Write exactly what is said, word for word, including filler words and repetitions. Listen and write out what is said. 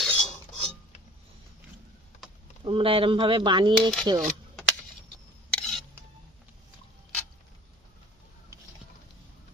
তোমরা এরমভাবে বানিয়ে খেও।